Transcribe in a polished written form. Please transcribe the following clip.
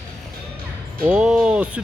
Oo, süper.